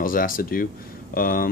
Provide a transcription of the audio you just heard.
I was asked to do.